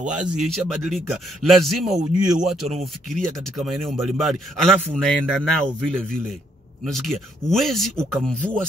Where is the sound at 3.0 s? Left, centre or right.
Centre.